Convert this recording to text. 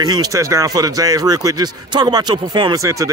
Huge touchdown for the Jags. Real quick, just talk about your performance in today.